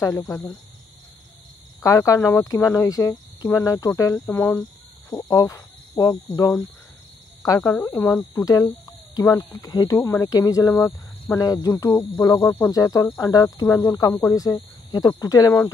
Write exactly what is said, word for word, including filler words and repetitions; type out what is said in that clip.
চাই লওক ভালদৰে, কাৰ কাৰ নামত কিমান হৈছে, কিমান নাই। Total amount of work done, car car amount total কিমান, সেইটো মানে কেমিজেলেমত মানে যোনটো ব্লকৰ পঞ্চায়তৰ আণ্ডাৰত কিমানজন কাম কৰিছে, সিহঁতৰ টোটেল এমাউণ্ট।